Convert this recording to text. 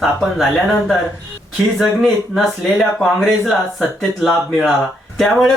स्थापन झाल्यानंतर खीजगणीत नसलेल्या काँग्रेसला सत्तेत लाभ मिळाला. त्यामुळे.